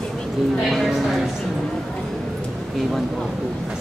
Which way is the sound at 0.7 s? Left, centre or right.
Centre.